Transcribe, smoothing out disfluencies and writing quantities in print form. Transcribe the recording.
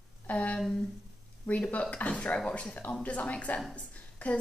read a book after I watch the film. Does that make sense? Because